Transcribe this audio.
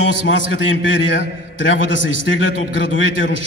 Османската империя трябва да се изтеглят от градовете.